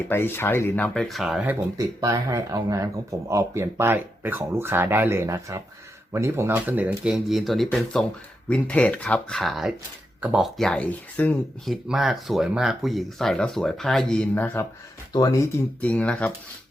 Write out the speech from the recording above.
ไปใช้หรือนำไปขายให้ผมติดป้ายให้เอางานของผมออกเปลี่ยนป้ายเป็นของลูกค้าได้เลยนะครับ วันนี้ผมนำเสนอกางเกงยีนตัวนี้เป็นทรงวินเทจครับขากระบอกใหญ่ ซึ่งฮิตมากสวยมากผู้หญิงใส่แล้วสวยผ้ายีนนะครับ ตัวนี้จริงๆนะครับ